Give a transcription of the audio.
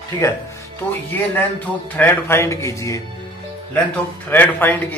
ठीक है। तो ये length of thread find कीजिए, length of thread find.